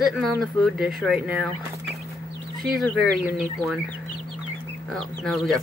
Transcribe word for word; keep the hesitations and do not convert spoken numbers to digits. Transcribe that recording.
Sitting on the food dish right now. She's a very unique one. Oh, now we got